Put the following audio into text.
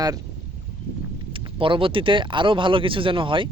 পরবর্তীতে আরও ভালো কিছু যেন হয়।